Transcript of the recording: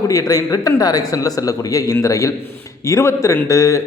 கூடிய train return டைரக்ஷனில் செல்லக்கூடிய இந்த ரயில் 22.